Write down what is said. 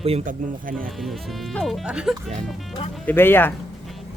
Po yung pagmumukha ni Ate Merceline. Oh. Yan. Ate Bea.